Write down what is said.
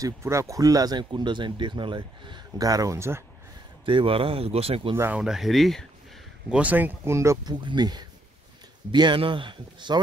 पुरा खुल्ला चाहिँ कुण्ड चाहिँ देख्नलाई गाह्रो हुन्छ। त्यही भएर गोसाइकुण्ड आउँदाखेरि गोसाइकुण्ड पुग्ने बिहान।